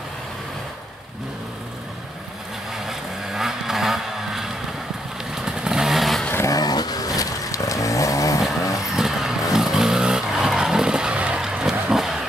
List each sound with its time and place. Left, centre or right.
2.7 s vehicle: centre
5.3 s motorcycle: centre
6.5 s chainsaw: left
8.9 s vehicle: centre